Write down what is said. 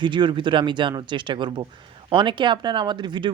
ভিডিওর ভিতরে আমি জানানোর চেষ্টা করব। অনেকে আপনারা আমাদের ভিডিও।